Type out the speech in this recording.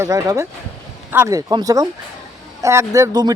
Joint হবে আগে কমসে কম 1-1.5-2 মিটার।